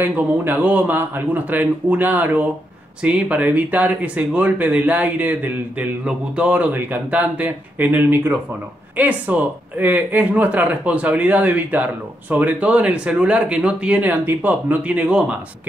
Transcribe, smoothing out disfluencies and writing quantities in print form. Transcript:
Como una goma, algunos traen un aro, ¿sí? Para evitar ese golpe del aire del locutor o del cantante en el micrófono. Eso es nuestra responsabilidad evitarlo, sobre todo en el celular que no tiene antipop, no tiene gomas.